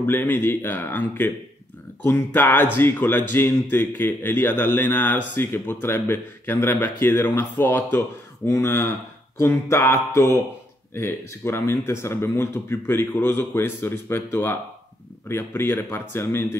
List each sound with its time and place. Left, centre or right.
0.0 s speech: left